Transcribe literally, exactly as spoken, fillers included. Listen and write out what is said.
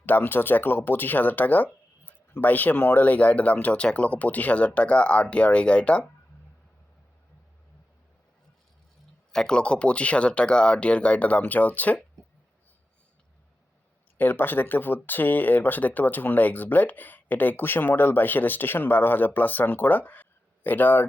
দাম হচ্ছে এক লক্ষ পঁচিশ হাজার টাকা। বাইশে মডেল এই গাড়িটার দাম হচ্ছে এক লক্ষ পঁচিশ হাজার টাকা। আরটিআর এই গাড়িটা এক লক্ষ পঁচিশ হাজার টাকা আরটিআর গাড়িটার দাম চাওয়া হচ্ছে। এর পাশে দেখতে পাচ্ছি এর পাশে দেখতে পাচ্ছি Honda x blade. এটা একুশে মডেল, বাইশের রেজিস্ট্রেশন, বারো হাজার প্লাস রান করা। এটার।